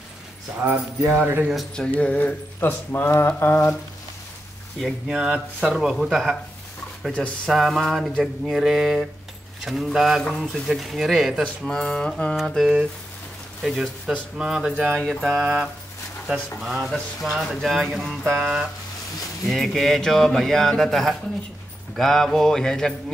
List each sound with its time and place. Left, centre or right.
0.6 s speech: right
1.9 s speech: left
2.6 s speech: left
4.7 s speech: centre
7.1 s a sound: centre
7.5 s speech: centre
10.2 s speech: centre
11.4 s a sound: centre
12.4 s speech: centre
15.0 s speech: centre
21.9 s a sound: centre